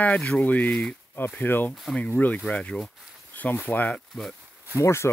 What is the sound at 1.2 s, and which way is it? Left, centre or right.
Speech, left.